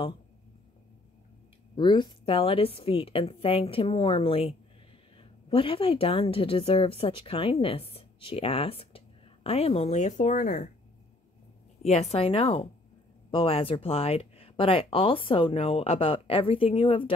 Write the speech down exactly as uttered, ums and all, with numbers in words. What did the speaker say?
Ruth fell at his feet and thanked him warmly. "What have I done to deserve such kindness?" she asked. "I am only a foreigner." "Yes, I know," Boaz replied, "but I also know about everything you have done.